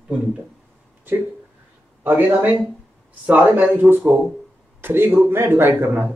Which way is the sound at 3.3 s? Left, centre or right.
Right.